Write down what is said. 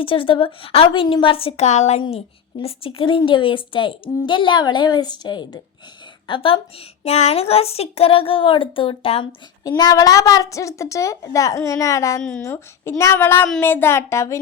കൊടുത്തപ്പോൾ അത് പിന്നെയും പറിച്ച് കളഞ്ഞ്. പിന്നെ സ്റ്റിക്കറിന്റെ വേസ്റ്റായി, എന്റെ അല്ല അവളെ വേസ്റ്റായത്. അപ്പം ഞാൻ കുറച്ച് സ്റ്റിക്കറൊക്കെ കൊടുത്തു വിട്ടാം. പിന്നെ അവളാ പറിച്ചെടുത്തിട്ട് ഇതാ ഇങ്ങനെ ആടാൻ നിന്നു. പിന്നെ അവളെ അമ്മ ഇതാട്ടാ.